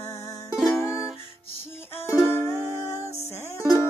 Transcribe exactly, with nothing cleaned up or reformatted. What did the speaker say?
幸せを。